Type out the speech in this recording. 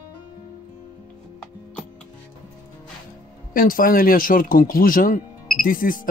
And finally, a short conclusion. This is